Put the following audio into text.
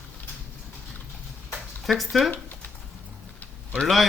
text align.